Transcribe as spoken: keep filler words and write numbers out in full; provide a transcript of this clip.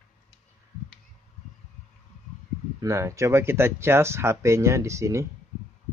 Nah, coba kita cas H P-nya di sini.